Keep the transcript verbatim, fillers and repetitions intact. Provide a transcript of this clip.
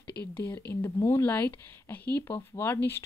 It there in the moonlight, a heap of varnished.